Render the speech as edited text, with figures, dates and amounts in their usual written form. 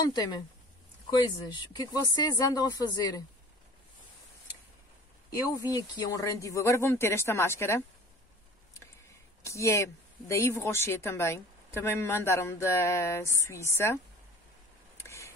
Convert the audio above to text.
Contem-me coisas. O que é que vocês andam a fazer? Eu vim aqui a um rendezvous. Agora vou meter esta máscara, que é da Yves Rocher também. Também me mandaram da Suíça.